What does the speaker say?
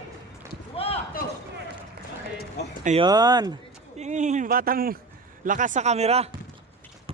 Ayun. Batang lakas sa kamera.